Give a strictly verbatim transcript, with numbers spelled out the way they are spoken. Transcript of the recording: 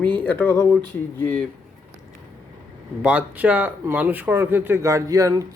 আমি একটা কথা বলছি যে বাচ্চা মানুষ করার ক্ষেত্রে গার্জিয়ান।